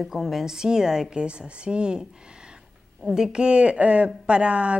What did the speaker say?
Convencida de que es así, de que para